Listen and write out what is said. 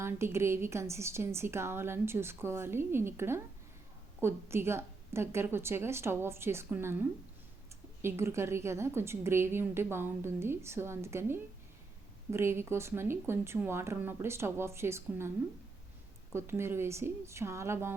ఎలాంటి gravy consistency కావాలని చూసుకోవాలి. నేను ఇక్కడ కొద్దిగా దగ్గరకు వచ్చాక స్టవ్ ఆఫ్ చేసుకున్నాను. ఇగురు కర్రీ కదా, కొంచెం గ్రేవీ ఉంటే బాగుంటుంది. సో అందుకని గ్రేవీ కోసమని కొంచెం వాటర్ ఉన్నప్పుడే స్టవ్ ఆఫ్ చేసుకున్నాను. కొత్తిమీర వేసి చాలా బాగుంది.